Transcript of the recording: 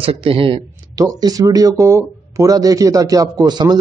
सकते हैं। तो इस वीडियो को पूरा देखिए ताकि आपको समझ।